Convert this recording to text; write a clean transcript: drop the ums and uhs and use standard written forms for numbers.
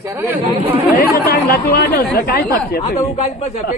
नाही तर चांगला तू वाजव, काय सांगते? आता उगाच बस.